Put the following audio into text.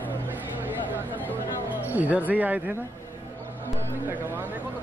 इधर से ही आए थे ना?